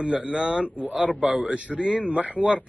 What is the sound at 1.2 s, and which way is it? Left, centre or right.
Speech, right.